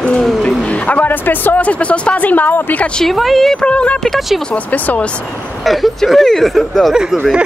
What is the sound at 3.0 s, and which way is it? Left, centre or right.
Speech, centre.